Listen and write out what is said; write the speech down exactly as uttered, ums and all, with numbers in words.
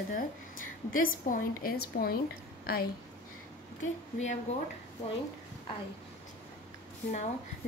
This point is point I. Okay, we have got point I. Now.